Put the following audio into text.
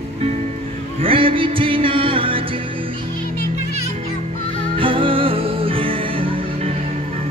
Everything I do, oh yeah.